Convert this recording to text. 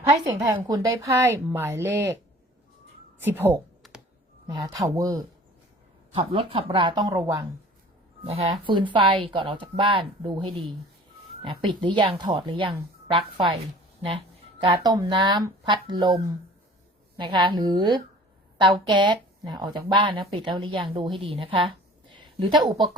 ไพ่เสี่ยงทายของคุณได้ไพ่หมายเลข 16 นะคะ Tower ขับรถขับราต้องระวัง นะคะฟืนไฟก่อนออกจากบ้านดูให้ดี นะปิดหรือยังถอดหรือยังปลั๊กไฟนะกาต้มน้ำพัดลม นะคะ หรือเตาแก๊สนะออกจากบ้านนะปิดแล้วหรือยังดูให้ดีนะคะ หรือถ้าอุปก